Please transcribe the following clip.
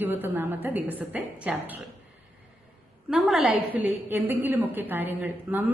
21-ാമത്തെ ദിവസത്തെ ചാപ്റ്റർ. നമ്മളെ ലൈഫിൽ എന്തെങ്കിലുമൊക്കെ കാര്യങ്ങൾ.